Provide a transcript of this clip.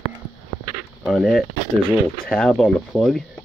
On it, there's a little tab on the plug.